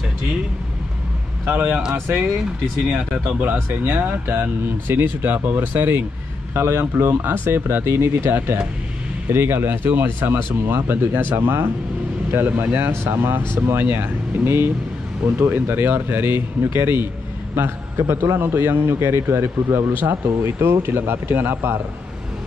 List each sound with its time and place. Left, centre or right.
1.4 s a man's voice: right
3.3 s speech: right